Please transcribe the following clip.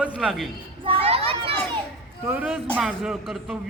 लागेल, तरच माझं कर्तव्य.